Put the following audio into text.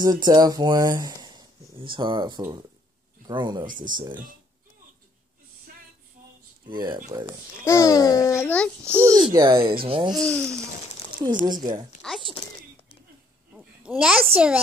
This is a tough one. It's hard for grown-ups to say. Yeah, buddy. All right. Who this guy is, man? Who is this guy? Nursery.